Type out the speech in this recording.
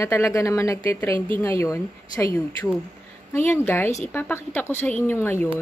Na talaga naman nagte-trending ngayon sa YouTube. Ngayon guys, ipapakita ko sa inyo ngayon.